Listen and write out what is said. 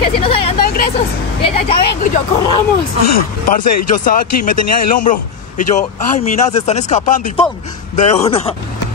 Que si nos habían dado ingresos. Y ella, ya vengo, y yo, corramos. Parce, yo estaba aquí, me tenía en el hombro. Y yo, ay, mira, se están escapando. Y ¡pum! De una.